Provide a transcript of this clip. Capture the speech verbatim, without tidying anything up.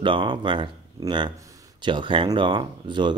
Đó và là trở kháng đó rồi.